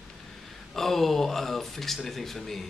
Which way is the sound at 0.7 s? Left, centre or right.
Centre.